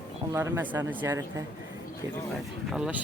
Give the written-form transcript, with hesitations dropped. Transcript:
Onların məzarını ziyarətə gedirlər. Allah.